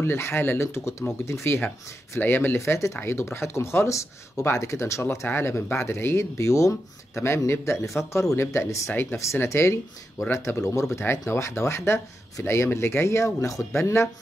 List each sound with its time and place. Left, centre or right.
0.0 s speech: left